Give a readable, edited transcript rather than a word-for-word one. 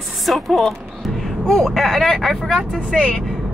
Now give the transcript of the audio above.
This is so cool. Oh, and I forgot to say,